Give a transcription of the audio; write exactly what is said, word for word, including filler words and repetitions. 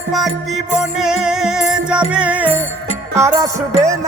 পাখি বনে যাবে আর আসবে না।